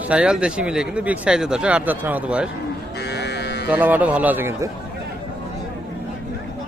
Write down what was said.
সাইয়াল দেশি মিলিয়ে কিন্তু বিগ সাইজের দর্শক, 8 দাঁতের মতো বয়স, তলাবাটও ভালো আছে কিন্তু।